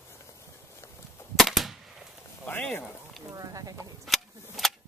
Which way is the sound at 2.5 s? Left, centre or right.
Left.